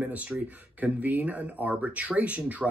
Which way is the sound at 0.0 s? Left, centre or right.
Right.